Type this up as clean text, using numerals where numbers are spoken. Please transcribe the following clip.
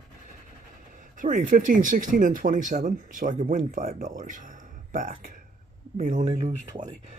3, 15, 16, and 27, so I could win $5 back. We'd only lose 20.